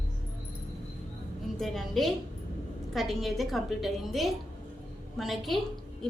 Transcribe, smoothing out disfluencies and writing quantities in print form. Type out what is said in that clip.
ఇంతేనండి, కటింగ్ అయితే కంప్లీట్ అయింది మనకి.